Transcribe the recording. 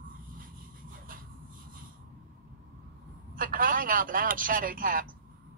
For crying out loud, Shadowcat.